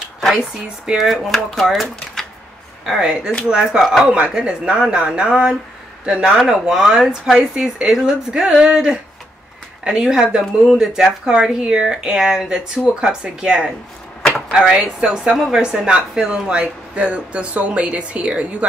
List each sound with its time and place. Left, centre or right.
0.2 s speech: centre
3.4 s speech: centre
3.8 s speech: centre
4.1 s speech: centre